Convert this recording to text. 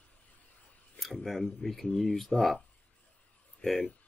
And then we can use that in